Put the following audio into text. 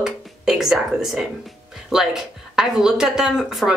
Exactly the same. Like, I've looked at them from a